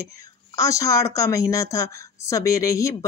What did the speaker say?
आषाढ़ का महीना था, सवेरे ही।